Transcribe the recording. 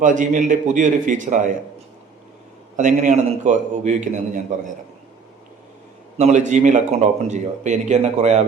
അപ്പോൾ ആ ജിമെയിലിന്റെ പുതിയൊരു ഫീച്ചറായ അതെങ്ങനെയാണ് നിങ്ങൾക്ക് ഉപയോഗിക്കുന്നതെന്ന് ഞാൻ പറഞ്ഞുതരാം. നമ്മൾ Gmail account open ചെയ്യുക. അപ്പോൾ എനിക്ക് തന്നെ കുറേ.